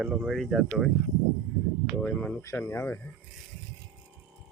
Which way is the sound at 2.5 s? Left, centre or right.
Left.